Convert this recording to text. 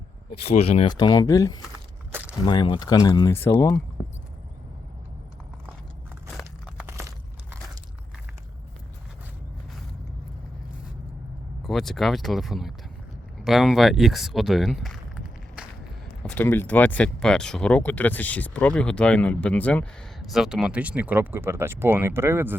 Обслужений автомобіль. Маємо тканинний салон. Кого цікавить, телефонуйте. BMW X1. Автомобіль 21 року, 36 пробігу, 2.0 бензин з автоматичною коробкою передач. Повний привід за